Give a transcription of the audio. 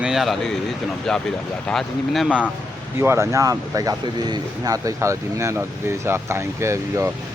နေရတာလေးတွေကျွန်တော်ပြပေးတာဗျာ။ဒါဒီနေ့မနေ့မှပြီးသွားတာညတိုက်ကဆွေးပြီးညတိတ်ခါဒီမနေ့တော့သေချာကင်ခဲ့ပြီးတော့။